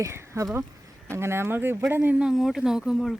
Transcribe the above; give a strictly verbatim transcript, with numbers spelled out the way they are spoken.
അപ്പോൾ അങ്ങനെ നമുക്ക് ഇവിടെ നിന്ന് അങ്ങോട്ട് നോക്കുമ്പോൾ.